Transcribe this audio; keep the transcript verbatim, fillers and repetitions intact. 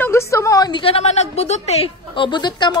Anong gusto mo? Hindi ka naman nagbudot eh. O, budot ka mo.